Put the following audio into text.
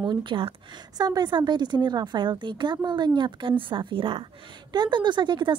Memuncak. Sampai-sampai di sini Rafael tega melenyapkan Safira. Dan tentu saja kita